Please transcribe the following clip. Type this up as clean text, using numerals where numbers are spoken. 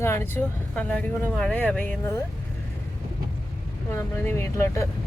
കാണിച്ചു. നല്ല അടിപൊളി മഴയാണ് പെയ്യുന്നത്. അപ്പോൾ നമ്മളിനി വീട്ടിലോട്ട്.